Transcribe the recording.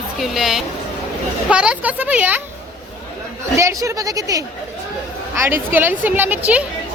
Kilo आहे. फरस कसं भैया? 150 रुपयाचं किती? 2.5 किलो. आणि शिमला मिरची?